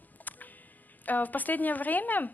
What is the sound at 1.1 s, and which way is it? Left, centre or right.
Speech, left.